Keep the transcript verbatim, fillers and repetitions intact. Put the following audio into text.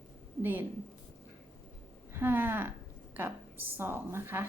เด่น ห้า กับ สอง นะคะ